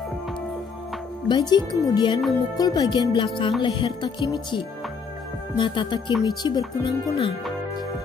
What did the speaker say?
Baji kemudian memukul bagian belakang leher Takemichi. Mata Takemichi berkunang-kunang.